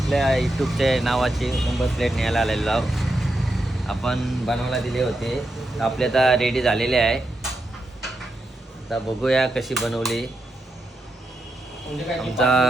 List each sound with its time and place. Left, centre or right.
0.0 s speech: centre
8.9 s speech: centre
12.2 s speech: centre